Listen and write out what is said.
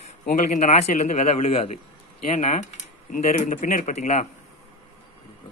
உங்களுக்கு இந்த நாசியிலேருந்து விதை விழுகாது. ஏன்னா இந்த பின்னர் பார்த்தீங்களா?